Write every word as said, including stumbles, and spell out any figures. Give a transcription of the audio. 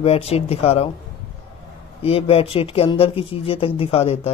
Bedsheet दिखा रहा हूँ, ये बेडशीट के अंदर की चीज़ें तक दिखा देता है।